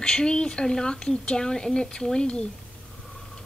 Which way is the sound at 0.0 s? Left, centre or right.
Centre.